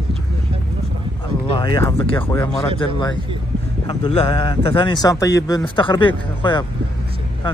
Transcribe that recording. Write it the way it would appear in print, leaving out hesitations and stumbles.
الله يحفظك يا خويا مراد، الله الحمد لله، انت ثاني إنسان طيب نفتخر بك خويا.